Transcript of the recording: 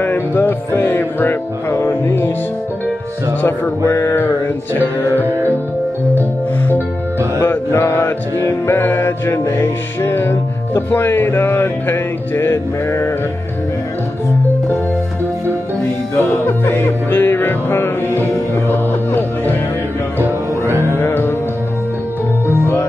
The favorite ponies suffered wear and tear, but not imagination, the plain unpainted mare. The favorite pony on the merry-go-round.